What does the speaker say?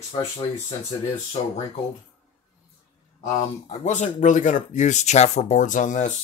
Especially since it is so wrinkled. I wasn't really going to use Chafer boards on this.